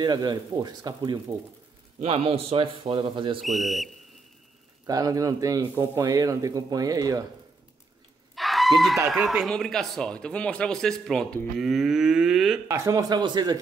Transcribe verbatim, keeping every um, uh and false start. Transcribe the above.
Grande. Poxa, escapuli um pouco. Uma mão só é foda pra fazer as coisas, velho. O cara que não tem companheiro, não tem companhia aí, ó. Aquele ditado, quem não tem irmão brinca só. Então eu vou mostrar vocês pronto. Deixa eu mostrar vocês aqui.